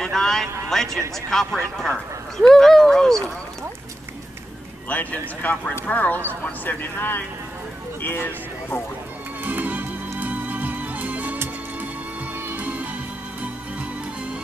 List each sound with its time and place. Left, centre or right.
0.0 s a sound: centre
1.3 s speech: centre
4.8 s speech: left
9.4 s music: right
12.5 s music: right